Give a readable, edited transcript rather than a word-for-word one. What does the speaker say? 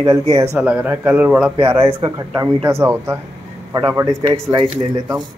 निकल के ऐसा लग रहा है, कलर बड़ा प्यारा है इसका, खट्टा मीठा सा होता है। फटाफट इसका एक स्लाइस ले लेता हूँ।